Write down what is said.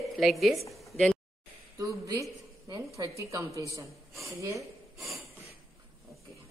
Like this, then 2 breath, then 30 compression. Here, okay.